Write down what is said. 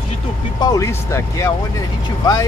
De Tupi Paulista, que é onde a gente vai.